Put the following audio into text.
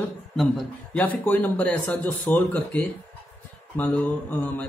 Number, या फिर कोई नंबर ऐसा जो सोल्व करके, मान लो हमारे।